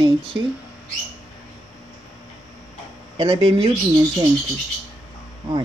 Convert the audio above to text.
Gente, ela é bem miudinha, gente. Olha.